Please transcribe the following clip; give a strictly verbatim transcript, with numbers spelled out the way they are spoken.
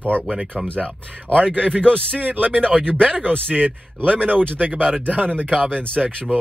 Part when it comes out. All right, if you go see it, let me know. You better go see it. Let me know what you think about it down in the comment section below.